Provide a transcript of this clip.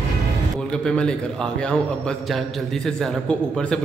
गोलगप्पे मैं लेकर आ गया हूँ। अब बस जल्दी से ज़ैनब को ऊपर से।